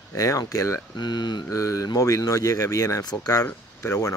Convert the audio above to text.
Aunque el móvil no llegue bien a enfocar, pero bueno.